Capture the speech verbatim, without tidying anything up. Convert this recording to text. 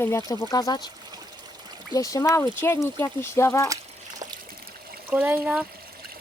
Wiem, jak to pokazać. Jeszcze mały ciennik jakiś, dobra. Kolejna.